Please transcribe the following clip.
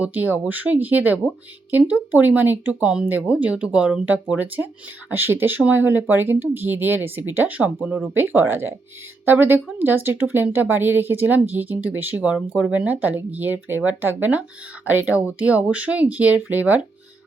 অতি অবশ্যই ঘি দেবো, কিন্তু পরিমাণে একটু কম দেবো, যেহেতু গরমটা পড়েছে। আর শীতের সময় হলে পরে কিন্তু ঘি দিয়ে রেসিপিটা সম্পূর্ণরূপেই করা যায়। তারপরে দেখুন জাস্ট একটু ফ্লেমটা বাড়িয়ে রেখেছিলাম। ঘি কিন্তু বেশি গরম করবেন না, তাহলে ঘিয়ের ফ্লেভার থাকবে না। আর এটা অতি অবশ্যই ঘিয়ের ফ্লেভার।